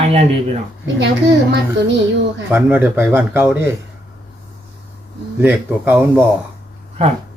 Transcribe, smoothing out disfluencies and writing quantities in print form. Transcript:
อย่างดีพี่น้อง เป็นหยังคือมักตัวนี้อยู่ค่ะ ฝันว่าได้ไปบ้านเก่าเด้ เลขตัวเก่ามันบ่ ครับ